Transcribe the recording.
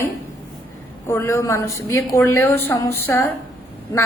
করলেও মানুষ, বিয়ে করলেও সমস্যা, না।